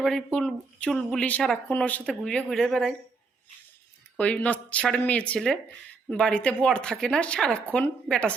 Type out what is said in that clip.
বাড়ির চুলবুলি সারাক্ষণ ওর সাথে ঘুরে ঘুরে বেড়ায়। ওই নচ্ছাড় মেয়ে ছেলে, বাড়িতে বর থাকে না, সারাক্ষণ বেটা।